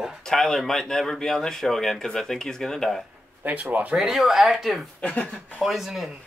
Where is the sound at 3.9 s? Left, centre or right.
Centre.